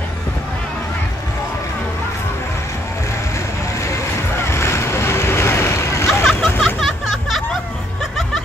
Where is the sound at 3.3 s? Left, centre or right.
Left.